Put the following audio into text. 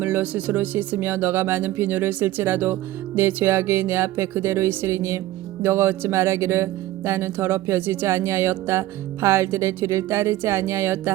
물로 스스로 씻으며 너가 많은 비누를 쓸지라도 내 죄악이 내 앞에 그대로 있으리니 너가 어찌 말하기를 나는 더럽혀지지 아니하였다, 바알들의 뒤를 따르지 아니하였다.